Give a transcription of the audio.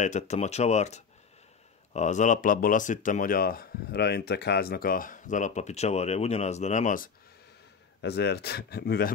Ejtettem a csavart. Az alaplapból azt hittem, hogy a Raijintek háznak az alaplapi csavarja ugyanaz, de nem az. Ezért, mivel